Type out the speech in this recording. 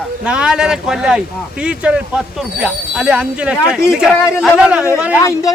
4.5 കൊല്ലായി ടീച്ചർ 10 റുപ്യ അല്ലെ 5 ലക്ഷം. ടീച്ചറെ കാര്യമല്ല അല്ലല്ല, പറഞ്ഞത്. ഞാൻ ഇന്റെ.